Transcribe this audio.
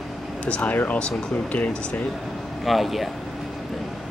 Does higher also include getting to state? Yeah.